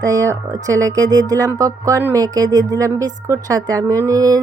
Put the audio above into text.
তাই ছেলেকে দিয়ে দিলাম পপকর্ন, মেয়েকে দিয়ে দিলাম বিস্কুট, সাথে আমিও নিয়ে।